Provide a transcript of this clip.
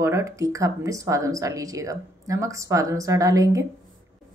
Powder तीखा अपने स्वाद अनुसार लीजिएगा। नमक स्वाद अनुसार डालेंगे।